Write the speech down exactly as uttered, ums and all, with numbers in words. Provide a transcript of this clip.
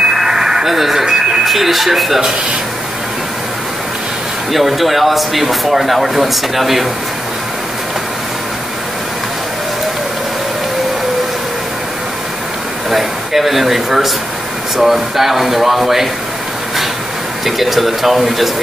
Then there's a key to shift the, you know, we're doing L S B before, now we're doing C W. And I have it in reverse, so I'm dialing the wrong way to get to the tone we just